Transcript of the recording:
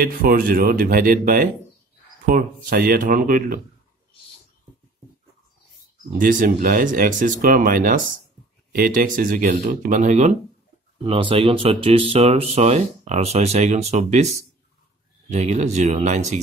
840 divided by 4, চাৰিয়ে হৰণ কৰি দিলোঁ। This implies x square minus 8x is equal to কিমান হৈ গ'ল? ন চাৰি গুণ 36ৰ ছয় আৰু ছয় চাৰি গুণ 24, থাকিলে 0 9 6।